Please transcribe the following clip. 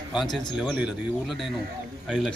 Constituency level ఇవ్వలేదు. ఈ ఊర్లో నేను 5 లక్షలు.